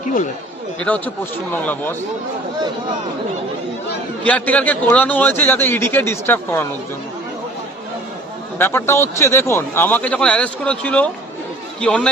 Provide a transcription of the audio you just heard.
কি বলবেন? এটা হচ্ছে পশ্চিমবাংলা বস। কেয়ারটেকারকে করানো হয়েছে যাতে ইডিকে ডিস্টার্ব করানোর জন্য। ব্যাপারটা হচ্ছে, দেখুন, আমাকে যখন অ্যারেস্ট করেছিল কি অন্যায়।